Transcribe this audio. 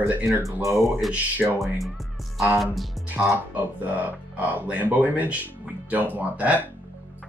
The inner glow is showing on top of the Lambo image. We don't want that.